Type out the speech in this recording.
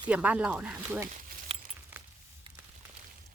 เทียมบ้านเรานะคะเพื่อน